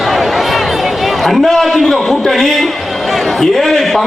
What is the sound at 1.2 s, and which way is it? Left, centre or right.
A man's voice, centre.